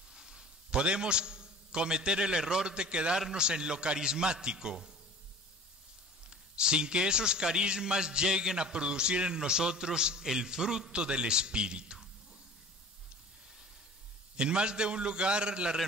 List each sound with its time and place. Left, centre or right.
0.1 s a man's voice: centre
6.3 s a man's voice: right
14.3 s a man's voice: right